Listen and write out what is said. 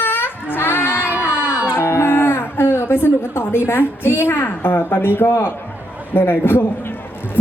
ใช่ค่ะ รักมาก เออ ไปสนุกกันต่อดีไหม ดีค่ะ ตอนนี้ก็ไหนๆก็